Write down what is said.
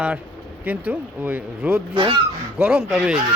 আর কিন্তু ওই রৌদ্র গরমটা রয়ে গেছে।